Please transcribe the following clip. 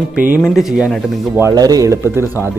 Payment ചെയ്യാനായിട്ട് നിങ്ങൾക്ക് വളരെ എളുപ്പത്തിൽ സാധിക്കും.